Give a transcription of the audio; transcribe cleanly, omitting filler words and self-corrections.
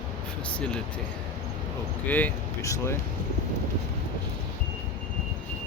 Facility. Окей, пішли.